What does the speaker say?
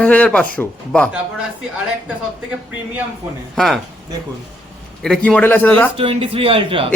28,500, বাহ। তারপর আসছি আর একটা সব থেকে প্রিমিয়াম ফোনে। দেখুন। এটা কি মডেল আছে দাদা? S23 Ultra.